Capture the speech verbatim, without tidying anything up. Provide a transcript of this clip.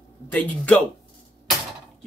There you go.